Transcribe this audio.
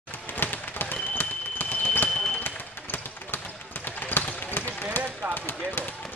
Մի քիչ վերև կապի, Գևո։